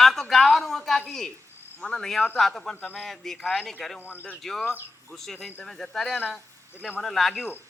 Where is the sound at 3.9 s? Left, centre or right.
Left.